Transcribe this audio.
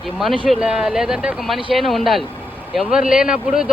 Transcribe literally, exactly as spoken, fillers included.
ఈ మనుషు లేదంటే ఒక మనిషి అయినా ఉండాలి. ఎవరు లేనప్పుడు.